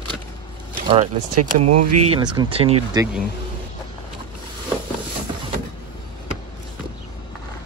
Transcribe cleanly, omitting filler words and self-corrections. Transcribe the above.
All right, let's take the movie and let's continue digging.